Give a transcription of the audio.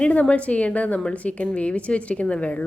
പിന്നീട് നമ്മൾ ചെയ്യേണ്ടത്, നമ്മൾ ചിക്കൻ വേവിച്ച് വെച്ചിരിക്കുന്ന വെള്ളം.